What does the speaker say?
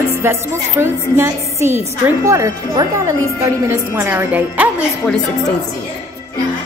Vegetables, fruits, nuts, seeds. Drink water. Work out at least 30 minutes to 1 hour a day, at least 4 to 6 days a week.